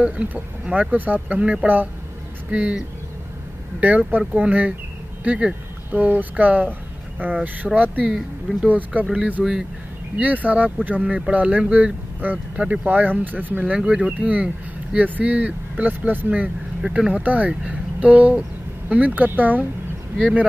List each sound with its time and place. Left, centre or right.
0.0 s speech: right
3.8 s speech: right
9.1 s speech: centre
10.1 s speech: right